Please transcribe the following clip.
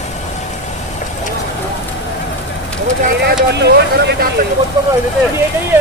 ते आता आले वाटतं हो, कारण ते आता बंद करून राहिले ते.